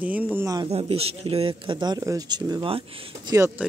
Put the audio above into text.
Bunlar da 5 kiloya kadar ölçümü var. Fiyatları.